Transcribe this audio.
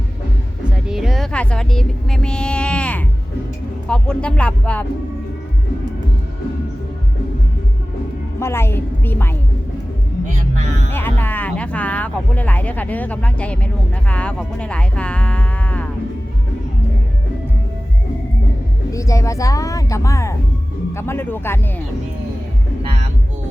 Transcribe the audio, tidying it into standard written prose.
สวัสดีเด้อค่ะ สวัสดีแม่แม่ๆขอบคุณสำหรับมาลัยปีใหม่ แม่อนนา แม่อนนานะคะ ขอบคุณหลาย ๆ เด้อค่ะเด้อกำลังใจให้แม่ลุงนะคะ ขอบคุณหลาย ๆ ค่ะ ดีใจว่าซ่านกลับมาฤดูกาลเนี่ย แม่น้ำโอ